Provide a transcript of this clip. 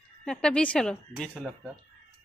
একটা বীজ হলো। বীজ হলো একটা।